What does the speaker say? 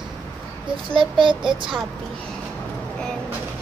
You flip it, it's happy. And